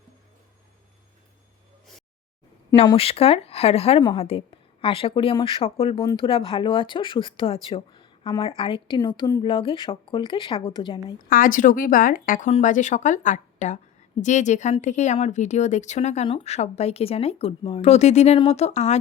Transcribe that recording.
নমস্কার, হর হর মহাদেব। আশা করি আমার সকল বন্ধুরা ভালো আছো, সুস্থ আছো। আমার আরেকটি নতুন ব্লগে সকলকে স্বাগত জানাই। আজ রবিবার, এখন বাজে সকাল 8টা। যে যেখান থেকেই আমার ভিডিও দেখছো না কেন সবাইকে জানাই গুড মর্নিং। প্রতিদিনের মতো আজ।